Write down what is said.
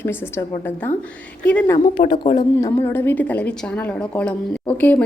Sister போட்டது தான். இது நம்ம போட்ட கோலம், நம்மளோட வீட்டு தலைவி சேனலோட கோலம். ஓகே.